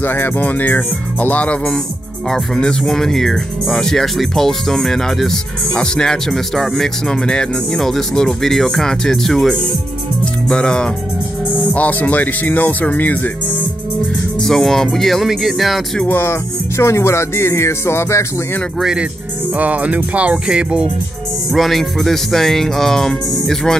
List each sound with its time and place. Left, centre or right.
0.0 s speech: left
14.4 s speech: centre
16.1 s speech: left
18.8 s music: centre
19.5 s music: centre
21.5 s speech: centre